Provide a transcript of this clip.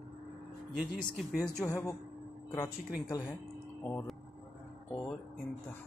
ये जी इसकी बेस जो है वो कराची क्रिंकल है और इंतहा।